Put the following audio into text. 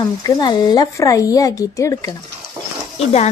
നമുക്ക് നല്ല ഫ്രൈ ആക്കിയിട്ട് എടുക്കണം. ഇതാണ്.